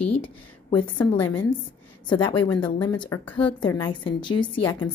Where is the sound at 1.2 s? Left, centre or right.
Centre.